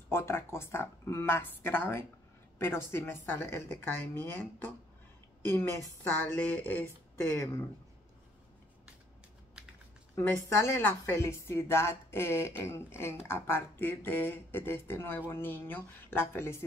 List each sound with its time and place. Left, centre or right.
0.1 s a woman's voice: left
7.2 s a woman's voice: left
10.1 s a woman's voice: left